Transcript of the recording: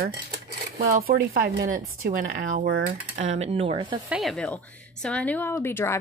Well, 45 minutes to an hour north of Fayetteville. So I knew I would be driving.